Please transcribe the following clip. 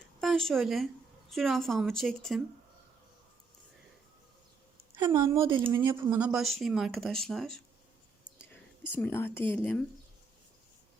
Ben şöyle zürafamı çektim. Hemen modelimin yapımına başlayayım arkadaşlar. Bismillah diyelim.